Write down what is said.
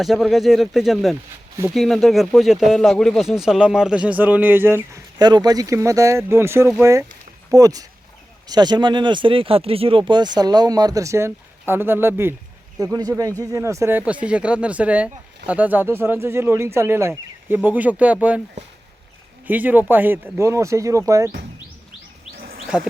अशा प्रकारचे रक्तचंदन बुकिंगनंतर घरपोच येतं. लागवडीपासून सल्ला, मार्गदर्शन, सर्व नियोजन. या रोपाची किंमत आहे 200 रुपये पोच. शासनमान्य नर्सरी, खात्रीची रोपं, सल्ला व मार्गदर्शन, अनुदानला बिल. 1982ची नर्सरी आहे, 35 एकरात नर्सरी आहे. आता जाधव सरांचं जे लोडिंग चाललेलं आहे हे बघू शकतोय आपण. ही जी रोपं आहेत, 2 वर्षाची रोपं आहेत. खात्री.